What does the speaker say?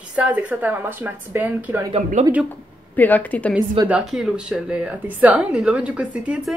טיסה זה קצת היה ממש מעצבן, כאילו אני גם לא בדיוק פירקתי את המזוודה כאילו של הטיסה, אני לא בדיוק עשיתי את זה.